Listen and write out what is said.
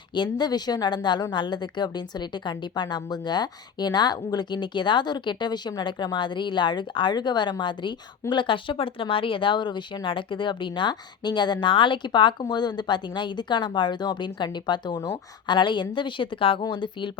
எந்த விஷயம் நடந்தாலும் நல்லதுக்கு அப்படின்னு சொல்லிட்டு கண்டிப்பாக நம்புங்க. ஏன்னா உங்களுக்கு இன்றைக்கி ஏதாவது ஒரு கெட்ட விஷயம் நடக்கிற மாதிரி, இல்லை அழுக வர மாதிரி, உங்களை கஷ்டப்படுத்துகிற மாதிரி ஏதாவது ஒரு விஷயம் நடக்குது அப்படின்னா, நீங்கள் அதை நாளைக்கு பார்க்கும்போது வந்து பார்த்தீங்கன்னா இதுக்காக நம்ம அழுதோம் அப்படின்னு கண்டிப்பாக தோணும். அதனால் எந்த விஷயத்துக்காகவும் வந்து ஃபீல்